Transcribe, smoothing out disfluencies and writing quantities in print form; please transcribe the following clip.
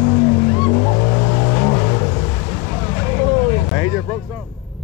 Hey, he just broke something.